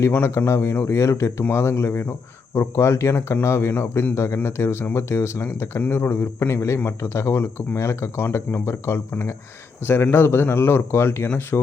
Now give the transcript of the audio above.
தெளிவான கண்ணாக வேணும், ஒரு 7 to 8 மாதங்களில் வேணும், ஒரு குவாலிட்டியான கண்ணாக வேணும் அப்படின்னு இந்த கண்ணை தேர்வு செய்யும்போது தேர்வு செய்யலாங்க. இந்த கண்ணோட விற்பனை விலை மற்ற தகவலுக்கு மேலே contact number call பண்ணுங்கள் சார். ரெண்டாவது பார்த்தீங்கன்னா நல்ல ஒரு குவாலிட்டியான ஷோ.